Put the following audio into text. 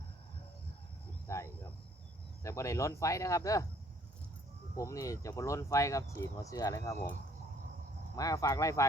ทิศใต้ครับ แต่บ่ได้ล้นไฟนะครับเด้อ ผมนี่จะบ่ล้นไฟครับฉีดหัวเสื้อเลยครับผม มาฝากไลค์ฝาก